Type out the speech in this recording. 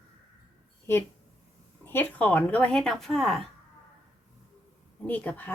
เห็ดขอนก็ว่าเห็ดนางฟ้า อันนี้ก็ผั